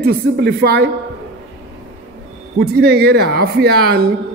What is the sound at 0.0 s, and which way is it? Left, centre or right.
Speech, right.